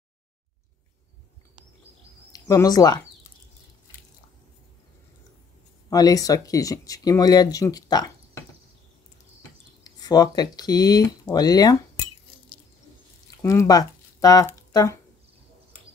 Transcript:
Vamos lá. Olha isso aqui, gente, que molhadinho que tá. Foca aqui, olha. Com batata.